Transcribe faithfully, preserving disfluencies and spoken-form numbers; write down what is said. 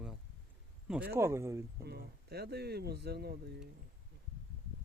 Та я Ну, скоро його він. Ну, та я даю йому зерно, даю йому.